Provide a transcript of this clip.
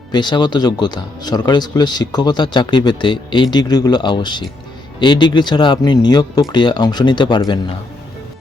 পেশাগত যোগ্যতা: সরকারি স্কুলের শিক্ষকতার চাকরি পেতে এই ডিগ্রিগুলো আবশ্যিক। এই ডিগ্রি ছাড়া আপনি নিয়োগ প্রক্রিয়ায় অংশ নিতে পারবেন না।